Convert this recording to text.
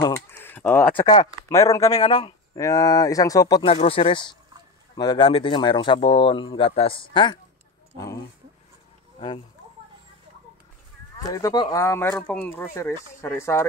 Oh, at saka mayroon kaming ano, isang supot na groceries. Magagamit niyo, mayroong sabon, gatas, ha? Oo. So ito po, mayroon pong groceries, sari-sari.